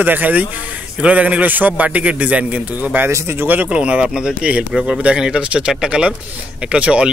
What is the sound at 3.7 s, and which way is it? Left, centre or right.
A man's voice, centre.